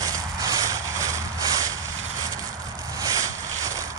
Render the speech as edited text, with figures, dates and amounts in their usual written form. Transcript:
(no speech)